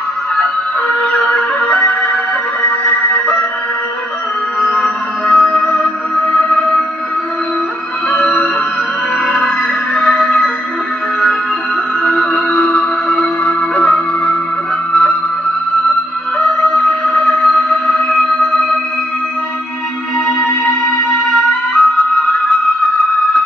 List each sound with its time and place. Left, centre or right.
1.2 s music: left
4.6 s music: left
8.1 s music: left
9.9 s music: left
12.0 s music: left
16.3 s music: left
20.2 s music: left